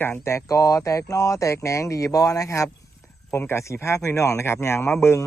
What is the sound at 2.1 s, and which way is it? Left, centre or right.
Speech, left.